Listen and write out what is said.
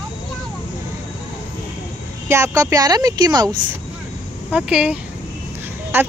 ये आपका प्यारा Mickey mouse. Okay, अब।